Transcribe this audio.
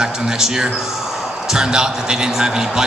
Back till next year. Turned out that they didn't have any budget.